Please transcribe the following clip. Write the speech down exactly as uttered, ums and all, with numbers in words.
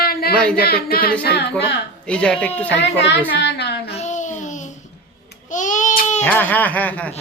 মা, এই জায়গাটা একটুখানি সাইড করো, এই জায়গাটা একটু সাইড করো, বসি। না না না। হ্যাঁ হ্যাঁ হ্যাঁ হ্যাঁ।